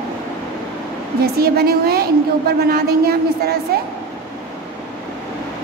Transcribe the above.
जैसे ये बने हुए हैं इनके ऊपर बना देंगे हम इस तरह से।